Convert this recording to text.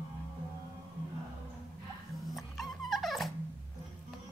(no speech)